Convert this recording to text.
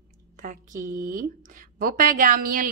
Tá aqui. Vou pegar a minha